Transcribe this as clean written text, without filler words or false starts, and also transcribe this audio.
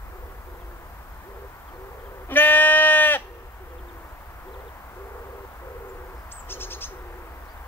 (no speech)